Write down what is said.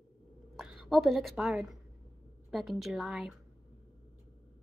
Well, it expired back in July.